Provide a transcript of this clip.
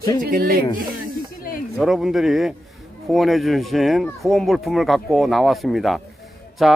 Chicken leg. 여러분들이 후원해 주신 후원 물품을 갖고 나왔습니다. 자,